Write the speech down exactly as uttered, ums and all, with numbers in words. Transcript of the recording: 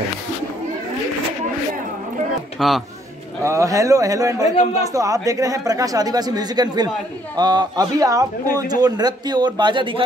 हाँ। Hello hello and welcome दोस्तों, आप देख रहे हैं प्रकाश आदिवासी music and film. अभी आपको जो नृत्य और बाजा दिखा।